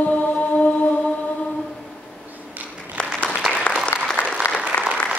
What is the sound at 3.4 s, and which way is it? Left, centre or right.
Applause, centre.